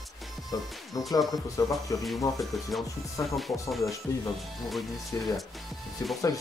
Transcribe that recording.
Hop. Donc là après, il faut savoir que Ryuma, en fait, quand il est en dessous de 50% de HP, il va vous régler sévère. Donc c'est pour ça que